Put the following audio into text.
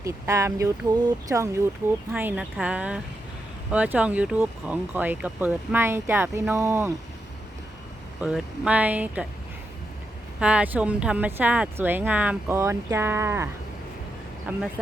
ติดตาม YouTube ช่อง YouTube ให้นะคะ เพราะว่าช่อง YouTube ของข่อยก็เปิดใหม่จ้าพี่น้อง เปิดใหม่ก็พาชมธรรมชาติสวยงามก่อนจ้า ธรรมช